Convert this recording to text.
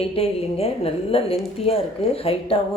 வெயிட்டே இல்லைங்க, நல்லா லென்த்தியாக இருக்குது, ஹைட்டாகவும்.